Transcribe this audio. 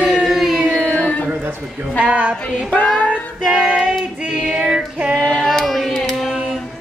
You. Happy birthday, dear Kelly.